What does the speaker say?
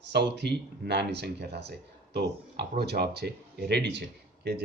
સૌથી નાની સંખ્યા થશે. તો આપણો જવાબ છે એ રેડી છે કે.